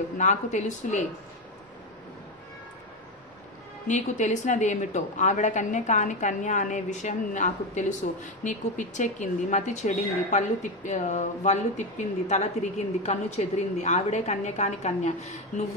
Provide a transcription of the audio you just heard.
నాకు తెలుసులే. నీకు తెలిసినదేమిటో? ఆవిడ కన్య కాని కన్య అనే విషయం నాకు తెలుసు. నీకు పిచ్చెక్కింది, మతి చెడింది, వళ్ళు తిప్పింది, తల తిరిగింది, కన్ను చెదిరింది. ఆవిడే కన్యకాని కన్య. నువ్వు.